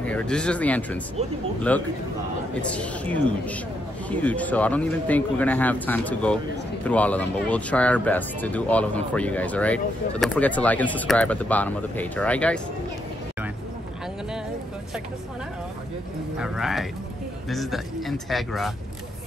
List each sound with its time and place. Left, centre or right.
0.0 s speech: centre
16.3 s speech: centre